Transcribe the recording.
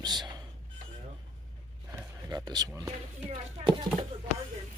I got this one.